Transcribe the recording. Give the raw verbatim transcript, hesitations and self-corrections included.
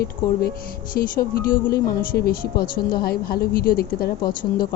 করবে, সেই সব ভিডিওগুলোই মানুষের বেশি পছন্দ হয়, ভালো ভিডিও দেখতে তারা পছন্দ করে।